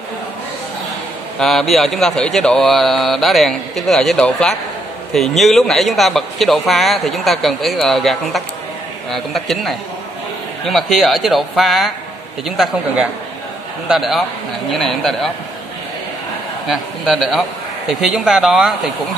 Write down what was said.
Bây giờ chúng ta thử chế độ đá đèn, tức là chế độ flash. Thì như lúc nãy chúng ta bật chế độ pha thì chúng ta cần phải gạt công tắc chính này. Nhưng mà khi ở chế độ pha thì chúng ta không cần gạt, chúng ta để off này, như thế này chúng ta để off nha, chúng ta để off. Thì khi chúng ta đo thì cũng.